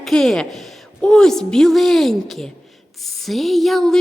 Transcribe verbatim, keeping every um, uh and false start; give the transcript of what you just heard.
Ось біленьке. Це ялинка.